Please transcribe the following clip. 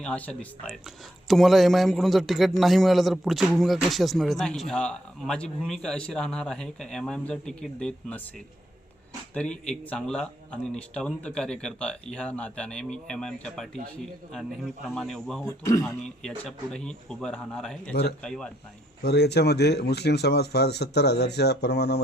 आशा दिसत आहेत. तुम्हाला MIMकडून जर तिकीट नाही मिळालं तर पुढची भूमिका कशी असणार आहे? नाही, माझी भूमिका अशी राहणार आहे की MIM जर तिकीट देत नसेल तरी एक चांगला आणि निष्ठावंत कार्यकर्ता ह्या नात्याने मी MIMच्या पाठीशी नेहमीप्रमाणे उभा होतो आणि याच्या पुढेही उभं राहणार आहे, याच्यात काही वाद नाही. बरं, याच्यामध्ये मुस्लिम समाज फार 70,000च्या प्रमाणामध्ये.